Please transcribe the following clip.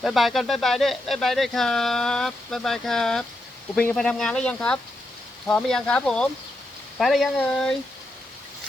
บายบายกันบายบายด้วยบายบายด้วยครับบายบายครับอุปิงไปทำงานแล้วยังครับ พร้อมหรือยังครับผม ไปแล้วยังเอ่ย